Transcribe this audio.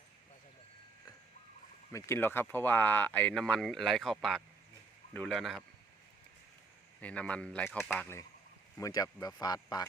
ไม่กินหรอกครับ เพราะว่าไอ้น้ำมันไหลเข้าปาก ดูแล้วนะครับ นี่น้ำมันไหลเข้าปากเลย เหมือนจะแบบฝาดปาก